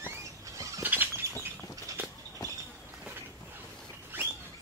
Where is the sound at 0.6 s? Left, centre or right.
Right.